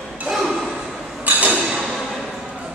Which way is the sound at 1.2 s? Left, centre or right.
Right.